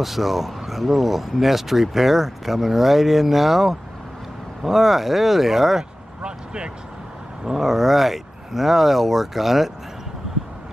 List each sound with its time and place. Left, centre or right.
0.0 s speech: centre
6.2 s speech: right
7.4 s speech: centre